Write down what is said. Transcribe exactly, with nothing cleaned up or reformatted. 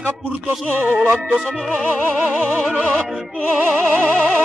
Che porto sola do samara.